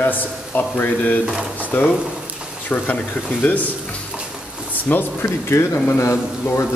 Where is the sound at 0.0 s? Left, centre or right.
Left.